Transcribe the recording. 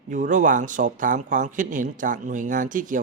อยู่ระหว่างสอบถามความคิดเห็นจากหน่วยงานที่เกี่ยว